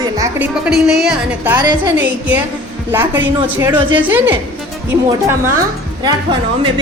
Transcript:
લાકડી પકડી લઈએ અને તારે છે ને એ કે લાકડીનો છેડો જે છે ને એ મોઢામાં રાખવાનો. અમે.